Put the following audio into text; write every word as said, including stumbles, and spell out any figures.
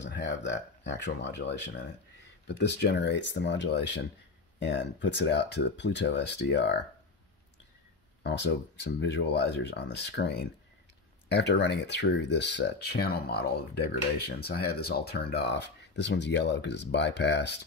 Doesn't have that actual modulation in it, but this generates the modulation and puts it out to the Pluto S D R. Also some visualizers on the screen. After running it through this uh, channel model of degradation, so I have this all turned off. This one's yellow because it's bypassed.